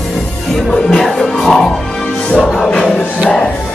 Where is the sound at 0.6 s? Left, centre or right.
Centre.